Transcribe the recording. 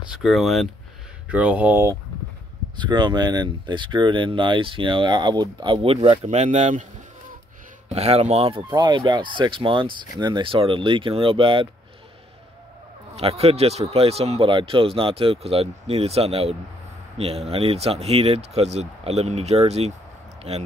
Screw in, drill hole, screw them in, and they screwed in nice. You know, I would recommend them. I had them on for probably about 6 months, and then they started leaking real bad. I could just replace them, but I chose not to because I needed something that would, you know, I needed something heated because I live in New Jersey, and